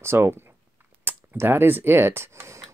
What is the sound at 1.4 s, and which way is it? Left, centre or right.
Speech, right.